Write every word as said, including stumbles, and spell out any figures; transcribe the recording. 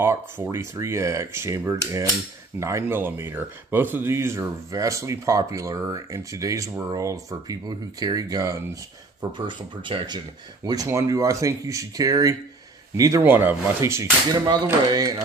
forty-three X chambered in nine millimeter. Both of these are vastly popular in today's world for people who carry guns for personal protection. Which one do I think you should carry? Neither one of them. I think you should get them out of the way, and